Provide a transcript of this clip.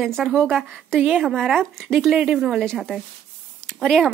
Answer होगा। तो ये हमारा डिक्लेरेटिव नॉलेज आता है और ये।